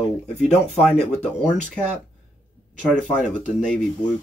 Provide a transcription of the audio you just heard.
If you don't find it with the orange cap, try to find it with the navy blue.